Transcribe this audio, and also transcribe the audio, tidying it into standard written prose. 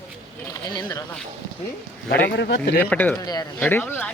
Ready.